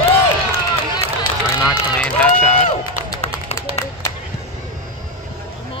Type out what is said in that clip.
Very much from Ann Hatchard.